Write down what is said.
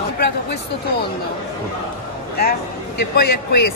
Ho comprato questo tonno, che poi è questo.